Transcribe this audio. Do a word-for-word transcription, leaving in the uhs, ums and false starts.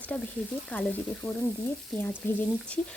ভেজে কালো জিরে ফোড়ন দিয়ে পেঁয়াজ ভেজে নিচ্ছি।